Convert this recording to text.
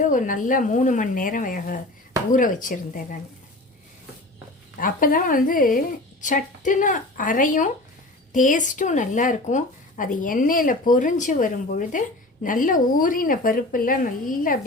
ஒரு நல்லா 3 மணி நேரம் வேக ஊற வச்சுருந்தேன் நான். அப்போ தான் வந்து சட்டுன்னு அரையும், டேஸ்ட்டும் நல்லாயிருக்கும். அது எண்ணெயில் பொரிஞ்சு வரும் பொழுது நல்லா ஊறின பருப்பெல்லாம் நல்லா.